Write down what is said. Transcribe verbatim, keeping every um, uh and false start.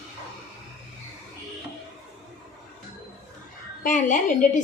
பேனில் ரெண்டு.